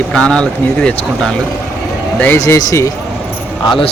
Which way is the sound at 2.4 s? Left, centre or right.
Left.